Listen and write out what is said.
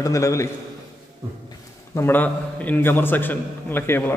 നിലവിൽ നമ്മുടെ ഇൻകമർ സെക്ഷൻ ഉള്ള കേബിളാണ്.